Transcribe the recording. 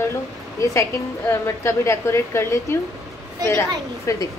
कर लो, ये सेकंड मटका भी डेकोरेट कर लेती हूँ, फिर दिखा।